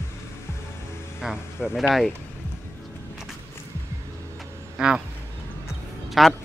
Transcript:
อ้าวเปิดไม่ได้อีก อ้าว ชาร์จ